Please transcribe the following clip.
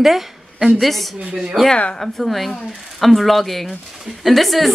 And this, yeah, I'm filming. I'm vlogging. And this is.